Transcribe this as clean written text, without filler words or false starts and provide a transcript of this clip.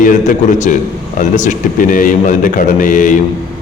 ശരീരത്തെക്കുറിച്ച്, അതിൻ്റെ സൃഷ്ടിപ്പിനെയും അതിൻ്റെ ഘടനയെയും.